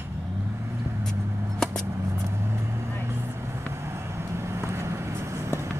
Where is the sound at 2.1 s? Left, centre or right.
Right.